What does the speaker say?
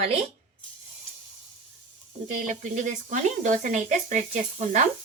ఇంకా ఇలా పిండి వేసుకొని దోశని అయితే స్ప్రెడ్ చేసుకుందాం.